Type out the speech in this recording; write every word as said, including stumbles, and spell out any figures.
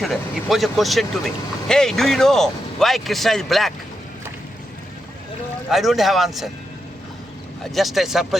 He posed a question to me. Hey, do you know why Krishna is black? I don't have answer. Just I surprised.